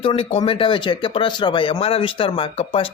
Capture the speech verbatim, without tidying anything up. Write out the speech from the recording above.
મિત્રોની કોમેન્ટ આવે છે કે પરાશરાભાઈ, અમારા વિસ્તારમાં કપાસ.